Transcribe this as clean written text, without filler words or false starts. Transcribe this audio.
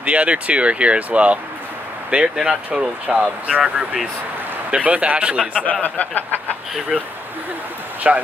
The other two are here as well. They're not total chobs. They're our groupies. They're both Ashleys though. They really.